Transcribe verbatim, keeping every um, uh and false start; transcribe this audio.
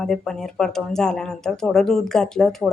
पनीर परतवून झाल्यानंतर थोडं दूध घातलं, थोडं.